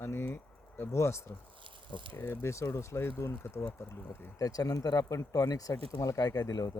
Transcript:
आणि भुवास्त्र. हे बेसळ डोसला हे दोन खतं वापरली होती. त्याच्यानंतर आपण टॉनिकसाठी तुम्हाला काय काय दिलं होतं?